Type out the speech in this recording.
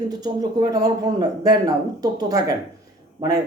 কিন্তু চন্দ্র খুব একটা ভালো ফল দেন না, উত্তপ্ত থাকেন, মানে।